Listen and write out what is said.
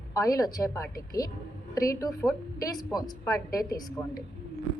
Oil వచ్చేపాటికి 3 to 4 teaspoons per day తీసుకోండి.